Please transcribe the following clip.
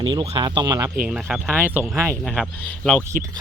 อันนี้ลูกค้าต้องมารับเองนะครับ ถ้าให้ส่งให้นะครับ เราคิด